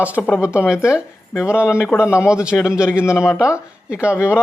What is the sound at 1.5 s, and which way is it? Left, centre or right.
Speech, left.